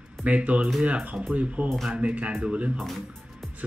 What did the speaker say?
ในตัวเลือกของผู้บริโภคในการดูเรื่องของ